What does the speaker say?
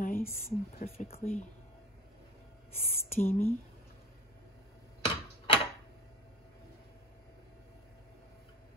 Nice and perfectly steamy.